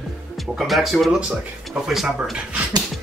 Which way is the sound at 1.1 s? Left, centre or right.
Centre.